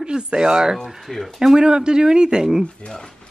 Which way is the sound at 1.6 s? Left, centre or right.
Right.